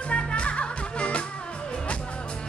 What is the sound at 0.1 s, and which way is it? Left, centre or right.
Music, left.